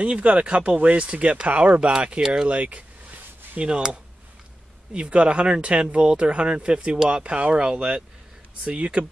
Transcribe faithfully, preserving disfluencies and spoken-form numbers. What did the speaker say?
And you've got a couple ways to get power back here, like, you know, you've got a hundred ten volt or a hundred fifty watt power outlet, so you could